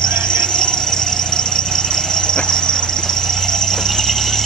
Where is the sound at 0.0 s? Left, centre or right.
Left.